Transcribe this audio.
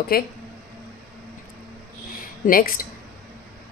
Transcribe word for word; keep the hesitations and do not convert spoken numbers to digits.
Okay, next.